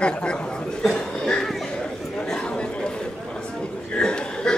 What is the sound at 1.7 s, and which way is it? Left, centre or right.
Chatter, centre.